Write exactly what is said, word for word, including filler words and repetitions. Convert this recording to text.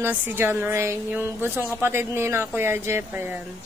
Na si John Ray, yung bunsong kapatid ni na Kuya Jeff, ayan.